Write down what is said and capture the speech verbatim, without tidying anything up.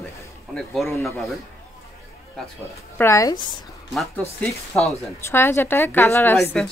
অনেক বড় ওড়না পাবেন, কাজ করা। প্রাইস মাত্র সিক্স থাউজেন্ড, ছয় হাজার টাকা। কালার আছে।